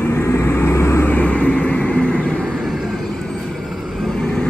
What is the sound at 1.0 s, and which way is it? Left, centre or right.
Vehicle, left.